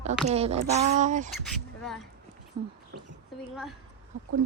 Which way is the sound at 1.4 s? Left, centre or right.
Centre.